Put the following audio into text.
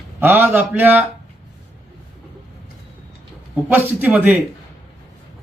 आज आपल्या उपस्थितीमध्ये.